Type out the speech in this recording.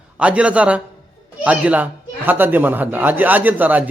आजीला चारा, आजीला हातात दे म्हणा, हात आजीला चारा, आजी.